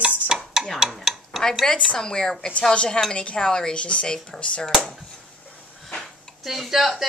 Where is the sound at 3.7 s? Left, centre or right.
Left.